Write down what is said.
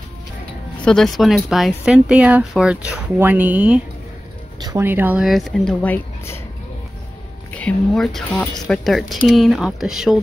So this one is by Cynthia for $20 in the white. Okay, more tops for 13 off the shoulder.